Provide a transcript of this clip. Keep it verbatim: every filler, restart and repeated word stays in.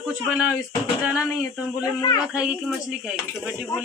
कुछ बनाओ, स्कूल तो जाना नहीं है। तो हम बोले मुर्गा खाएगी कि मछली खाएगी, तो बेटी बोली।